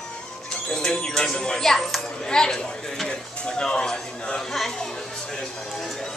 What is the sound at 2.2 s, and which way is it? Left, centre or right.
Speech, centre.